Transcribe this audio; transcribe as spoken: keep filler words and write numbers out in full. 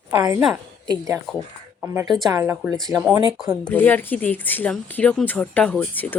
আর না, এই দেখো, আমরা তো জানলা খুলেছিলাম অনেকক্ষণ ধরে আর কি, দেখছিলাম কীরকম ঝড়টা হচ্ছে। তো।